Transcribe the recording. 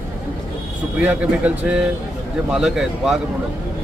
सुप्रिया केमिकलचे जे मालक आहेत वाघ म्हणून.